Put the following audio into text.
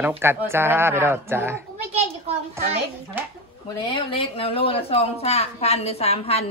น้องกัดจ้า พี่น้องจ้า กูไม่ใช่กองไฟ เล็ก หมดแล้ว เล็กนะ โลละ 2,000 หรือ 3,000